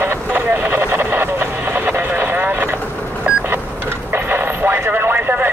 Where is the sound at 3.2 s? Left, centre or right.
Centre.